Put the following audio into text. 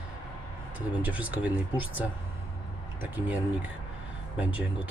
Wtedy będzie wszystko w jednej puszce. Taki miernik będzie gotowy.